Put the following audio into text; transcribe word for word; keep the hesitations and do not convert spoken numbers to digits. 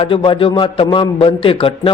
આજુબાજુમાં તમામ બનતી ઘટના.